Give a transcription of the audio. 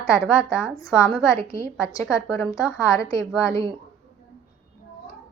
తర్వాత స్వామివారికి పచ్చకర్పూరంతో హారతి ఇవ్వాలి.